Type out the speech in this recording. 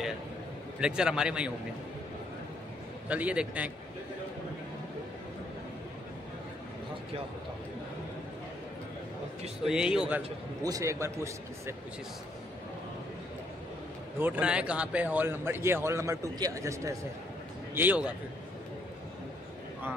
Lecture हमारे वहीं होंगे। चलिए देखते हैं वहाँ क्या होता है और किस तो यही होगा। पूछ एक बार, पूछ किससे पूछिस, ढूंढ रहा है कहाँ पे हॉल नंबर, ये हॉल नंबर 2 के जस्ट ऐसे यही होगा फिर। हाँ।